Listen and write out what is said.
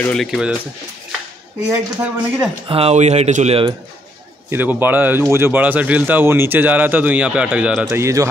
Hydraulic की वजह से। এই হাইটে থাকবে নাকি রে? हाँ, वही हाइट चले जावे। ये देखो बड़ा, वो जो बड़ा सा ड्रिल था वो नीचे जा रहा था तो यहाँ पे अटक जा रहा था। ये जो।